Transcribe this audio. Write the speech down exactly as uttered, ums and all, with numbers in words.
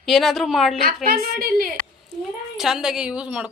ಏನಾದರೂ ಮಾಡಲಿ ಫ್ರೆಂಡ್ಸ್, ಚಂದಾಗಿ ಯೂಸ್ ಮಾಡ್ಕೊ.